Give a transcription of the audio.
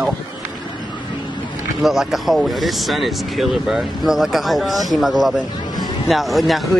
Look like a whole. Yo, this sun is killer, bro. Look like a whole hemoglobin. Now who